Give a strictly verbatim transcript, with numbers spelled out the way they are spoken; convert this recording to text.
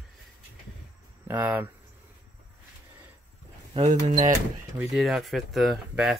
Um, other than that, we did outfit the bath.